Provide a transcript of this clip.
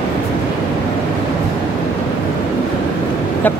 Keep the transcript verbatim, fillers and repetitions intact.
入。